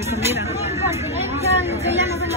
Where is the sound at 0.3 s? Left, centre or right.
Centre.